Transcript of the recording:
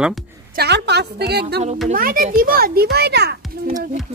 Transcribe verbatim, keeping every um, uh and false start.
চার পাঁচ থেকে একদম। দিব দিব এটা।